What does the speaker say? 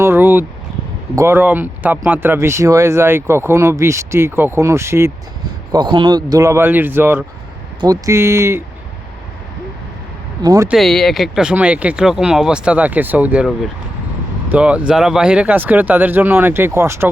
রোদ, গরম, তাপমাত্রা বেশি হয়ে যায়, কখনো বৃষ্টি, কখনো শীত, কখনো ধুলাবালির জ্বর। প্রতি মুহূর্তেই এক একটা সময় এক এক রকম অবস্থা থাকে সৌদি আরবের। তো যারা বাহিরে কাজ করে তাদের জন্য অনেকটাই কষ্ট।